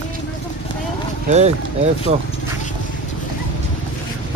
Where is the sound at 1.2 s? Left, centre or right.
Right.